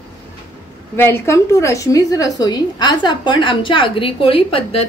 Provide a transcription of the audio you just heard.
Welcome to Rashmi's Rasoi. आज आपण आमच्या आगरी कोळी पद्धत.